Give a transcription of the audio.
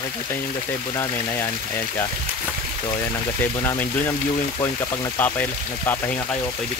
Makikita niyo yung gazebo namin, ayan, ayan siya. So ayan ang gazebo namin. Doon ang viewing point kapag nagpapahinga kayo, pwede.